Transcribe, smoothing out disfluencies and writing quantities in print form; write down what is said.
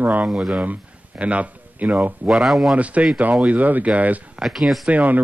Wrong with them. And I, you know, what I want to say to all these other guys, I can't stay on the